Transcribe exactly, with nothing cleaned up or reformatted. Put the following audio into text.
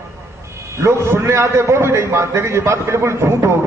लोग सुनने आते वो भी नहीं मानते कि ये बात बिल्कुल झूठ होगी।